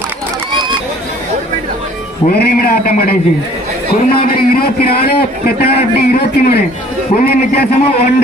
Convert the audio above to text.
ஒரு நிமிட ஆட்டம் கடைசி. குருமாபுரி 24, பெத்தானப்பட்டி 23. புள்ளி வித்தியாசமா 1.